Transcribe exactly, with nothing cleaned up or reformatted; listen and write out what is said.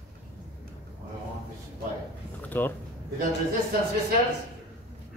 طيب. دكتور. إذا resistance vessels.